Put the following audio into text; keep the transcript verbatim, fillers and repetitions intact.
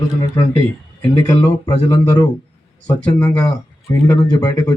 జరుగుతున్నటువంటి ఎన్నికల్లో ప్రజలందరూ స్వచ్ఛందంగా ఇండ్ల నుంచి బయటకు.